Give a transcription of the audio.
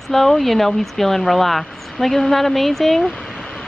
Slow, you know he's feeling relaxed. Like, isn't that amazing?